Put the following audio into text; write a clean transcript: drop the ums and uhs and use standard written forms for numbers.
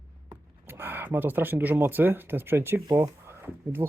Ma to strasznie dużo mocy, ten sprzęcik, bo w dwóch